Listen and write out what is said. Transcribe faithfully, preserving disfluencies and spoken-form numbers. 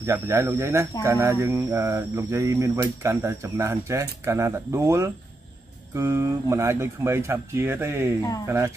ប្រយ័ត្នប្រយែងលោកយាយណាកាលណាយើងលោកយាយមានវ័យកាន់តែចំណាស់អញ្ចេះកាលណាតែដួលគឺមិនអាចដូចក្មេងឆាប់ជាទេកាលណា។